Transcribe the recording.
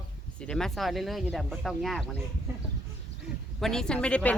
สิได้มาซอยเรื่อยๆ อยู่ดอก บ่ต้องยากวันนี้ วันนี้ฉันไม่ได้เป็น